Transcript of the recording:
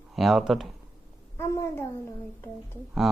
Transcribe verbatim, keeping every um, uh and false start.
ఎవరితోటి? అమ్మ.